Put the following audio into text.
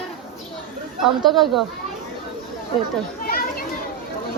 आमचं काय ग येतं.